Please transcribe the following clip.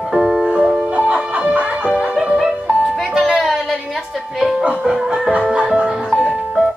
Tu peux éteindre la lumière, s'il te plaît?